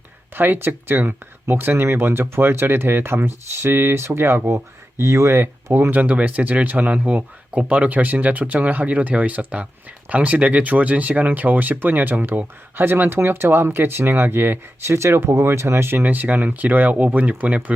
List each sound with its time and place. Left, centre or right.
0.3 s speech: right
5.9 s speech: right
14.8 s speech: right
15.9 s speech: right